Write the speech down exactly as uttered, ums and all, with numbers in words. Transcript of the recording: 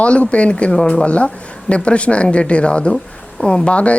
నాలుగు పెయిన్ కిల్లర్ల వల్ల depression, anxiety రాదు. బాగా.